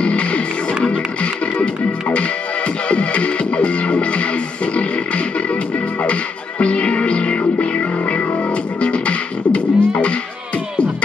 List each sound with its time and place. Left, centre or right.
0.0 s music: left
2.1 s music: left
6.6 s music: left